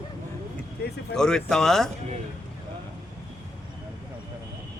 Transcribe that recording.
గౌరవిస్తామా?